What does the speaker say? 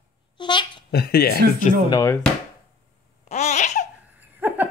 Yeah, it's just the noise.